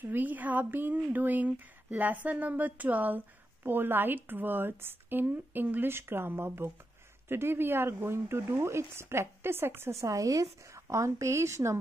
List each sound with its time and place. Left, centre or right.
0.0 s speech: right
9.9 s speech: right